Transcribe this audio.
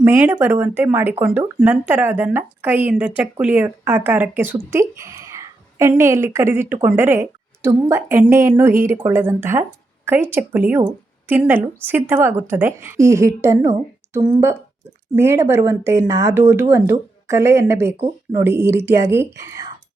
ಮೇಣ ಬರುವಂತೆ ಮಾಡಿಕೊಂಡು ನಂತರ ಅದನ್ನು ಕೈಯಿಂದ ಚಕ್ಕುಲಿಯ ಆಕಾರಕ್ಕೆ ಸುತ್ತಿ ಎಣ್ಣೆಯಲ್ಲಿ ಕರಿದಿಟ್ಟುಕೊಂಡರೆ ತುಂಬ ಎಣ್ಣೆಯನ್ನು ಹೀರಿಕೊಳ್ಳದಂತಹ ಕೈ ಚಕ್ಕುಲಿಯು ತಿನ್ನಲು ಸಿದ್ಧವಾಗುತ್ತದೆ. ಈ ಹಿಟ್ಟನ್ನು ತುಂಬ ಮೇಣ ಬರುವಂತೆ ನಾದುವುದು ಒಂದು ಕಲೆ ಎನ್ನಬೇಕು. ನೋಡಿ, ಈ ರೀತಿಯಾಗಿ.